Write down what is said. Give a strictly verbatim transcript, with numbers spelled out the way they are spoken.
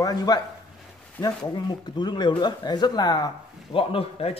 Như vậy nhá, có một cái túi đựng lều nữa. Đấy, rất là gọn thôi. Đấy.